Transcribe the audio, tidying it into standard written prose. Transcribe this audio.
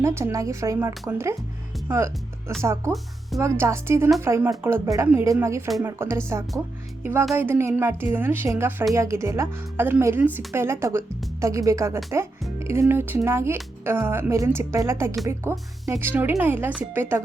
ಚೆನ್ನಾಗಿ ಫ್ರೈ ಮಾಡ್ಕೊಂಡ್ರೆ ಸಾಕು. ಇವಾಗ ಜಾಸ್ತಿ ಇದನ್ನು ಫ್ರೈ ಮಾಡ್ಕೊಳ್ಳೋದು ಬೇಡ, ಮೀಡಿಯಮ್ ಆಗಿ ಫ್ರೈ ಮಾಡ್ಕೊಂಡ್ರೆ ಸಾಕು. ಇವಾಗ ಇದನ್ನು ಏನು ಮಾಡ್ತಿದ್ದೀವಿ ಅಂದರೆ, ಶೇಂಗಾ ಫ್ರೈ ಆಗಿದೆಯಲ್ಲ, ಅದ್ರ ಮೇಲಿನ ಸಿಪ್ಪೆ ಎಲ್ಲ ತೆಗಿಬೇಕಾಗತ್ತೆ. ಇದನ್ನು ಚೆನ್ನಾಗಿ ಮೇಲಿನ ಸಿಪ್ಪೆ ಎಲ್ಲ ತೆಗಿಬೇಕು. ನೆಕ್ಸ್ಟ್ ನೋಡಿ, ನಾ ಎಲ್ಲ ಸಿಪ್ಪೆ ತೆಗೆದು.